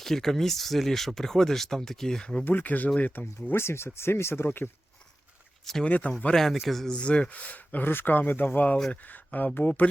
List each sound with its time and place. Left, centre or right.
0.0 s speech: centre
2.4 s speech: left
4.4 s speech: left
5.8 s speech: left
6.3 s speech: centre; by 9.8 s left